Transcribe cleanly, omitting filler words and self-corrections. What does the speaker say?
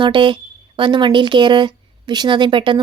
നോട്ടെ, വന്ന് വണ്ടിയിൽ കയറ്. വിശ്വനാഥൻ പെട്ടെന്ന്.